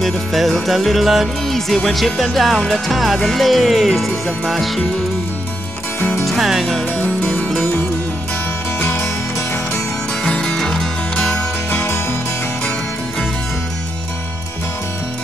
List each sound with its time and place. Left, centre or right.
0.0 s music: centre
5.9 s music: left
6.2 s music: centre
7.0 s music: left
8.8 s music: left
10.2 s music: centre
11.7 s music: left